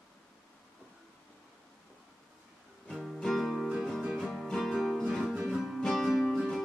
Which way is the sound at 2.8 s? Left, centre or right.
Centre.